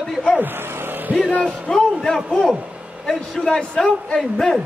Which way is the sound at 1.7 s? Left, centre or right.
Centre.